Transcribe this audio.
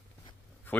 Foi.